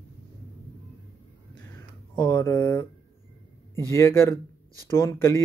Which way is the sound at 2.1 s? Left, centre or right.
Centre.